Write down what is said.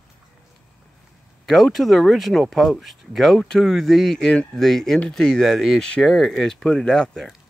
Go to the original post. Go to the entity that is shared, has put it out there.